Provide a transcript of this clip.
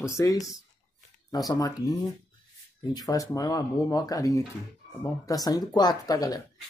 Vocês, nossa maquininha, a gente faz com o maior amor, o maior carinho aqui, tá bom? Tá saindo 4, tá, galera?